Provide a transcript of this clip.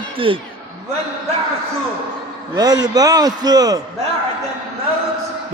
Ettik. Vel ba'su. Vel ba'su. Ba'del mevt.